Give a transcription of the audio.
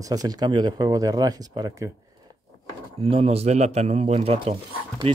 Se hace el cambio de juego de herrajes para que no nos delatan un buen rato.